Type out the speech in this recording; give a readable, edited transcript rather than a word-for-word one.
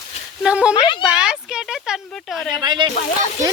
ನಮ್ಮ ಮಮ್ಮಿ ಬಾಸ್ಕೆಟೇ ತಂದ್ಬಿಟ್ಟವ್ರೆ.